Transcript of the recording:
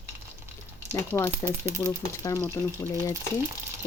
দেখো আস্তে আস্তে পুরো ফুচকার মতন ফুলে যাচ্ছে।